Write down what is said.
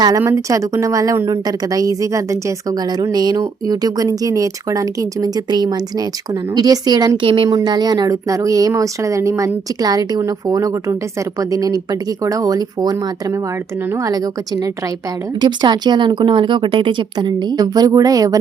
చాలా మంది చదువుకున్న వాళ్ళే ఉండుంటారు కదా, ఈజీగా అర్థం చేసుకోగలరు. నేను యూట్యూబ్ గురించి నేర్చుకోవడానికి ఇంచుమించు 3 మంత్స్ నేర్చుకున్నాను. వీడియోస్ తీయడానికి ఏమేమి ఉండాలి అని అడుగుతున్నారు. ఏం అవసరం లేదండి, మంచి క్లారిటీ ఉన్న ఫోన్ ఒకటి ఉంటే సరిపోద్ది. నేను ఇప్పటికీ కూడా ఓన్లీ ఫోన్ మాత్రమే వాడుతున్నాను. అలాగే ఒక చిన్న tripod. YouTube start చేయాలనుకున్న వాళ్ళకి ఒకటైతే చెప్తానండి, ఎవ్వరు కూడా ఎవరిని